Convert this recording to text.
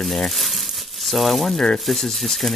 In there. So I wonder if this is just going